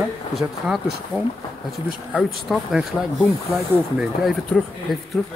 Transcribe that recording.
Dus het gaat dus om dat je dus uitstapt en gelijk, boem, gelijk overneemt. Ja, even terug, even terug.